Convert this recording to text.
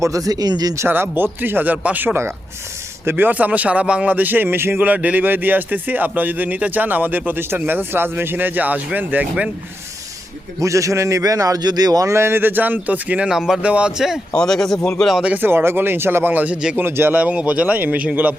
পড়তেছে ইঞ্জিন ছাড়া 32,500 টাকা। তো ভিউয়ার্স, আমরা সারা বাংলাদেশে এই মেশিনগুলোর ডেলিভারি দিয়ে আসতেছি। আপনারা যদি নিতে চান, আমাদের প্রতিষ্ঠান মেসার্স রাজ মেশিনে যে আসবেন, দেখবেন, বুঝে শুনে নেবেন। আর যদি অনলাইনে নিতে চান তো স্ক্রিনে নাম্বার দেওয়া আছে, আমাদের কাছে ফোন করে আমাদের কাছে অর্ডার করলে ইনশাল্লাহ বাংলাদেশের যে কোনো জেলা এবং উপজেলায় এই মেশিনগুলো।